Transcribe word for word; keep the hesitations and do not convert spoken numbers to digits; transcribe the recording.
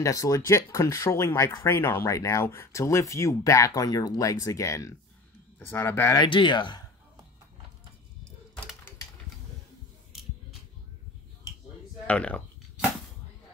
That's legit controlling my crane arm right now to lift you back on your legs again. That's not a bad idea. Oh no.